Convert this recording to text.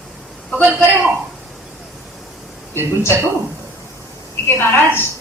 ભગવાન કરે હું? બિલકુલ ચતુર. કે મહારાજ.